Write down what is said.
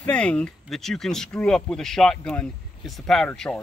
Thing that you can screw up with a shotgun is the powder charge.